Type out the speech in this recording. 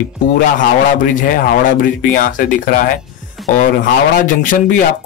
पूरा हावड़ा ब्रिज है, हावड़ा ब्रिज भी यहाँ से दिख रहा है और हावड़ा जंक्शन भी आपको।